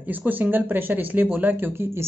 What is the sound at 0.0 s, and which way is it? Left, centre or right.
Speech, right.